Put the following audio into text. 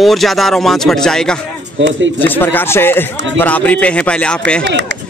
और ज्यादा रोमांच बढ़ जाएगा जिस प्रकार से बराबरी पे है पहले आप पे।